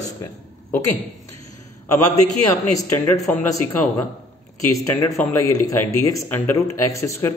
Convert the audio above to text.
Square. Okay, अब आप देखिए, आपने स्टैंडर्ड फॉर्मूला सीखा होगा कि स्टैंडर्ड फॉर्मूला ये लिखा है dx under root x square।